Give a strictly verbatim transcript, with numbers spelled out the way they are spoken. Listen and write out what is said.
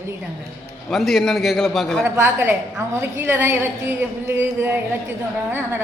சொல்லிக்கிட்டாங்க. வந்து என்னன்னு கேட்கல, பார்க்கல. அதை பார்க்கல. அவங்க வந்து கீழே தான் இறைச்சி புல்லு இது இறைச்சி இது பண்ணுறாங்க. ஆனால்.